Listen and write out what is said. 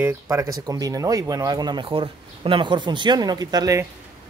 Para que se combine, ¿no? Y bueno, haga una mejor función y no quitarle.